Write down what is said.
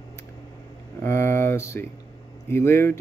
Let's see. He lived